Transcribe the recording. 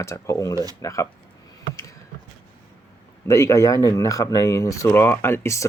จากพระองค์เลยนะครับ และอีกอายะหนึ่งนะครับในสุเราะห์อัลอิส